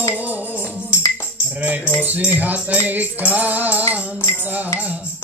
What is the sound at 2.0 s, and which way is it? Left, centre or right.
Music, right.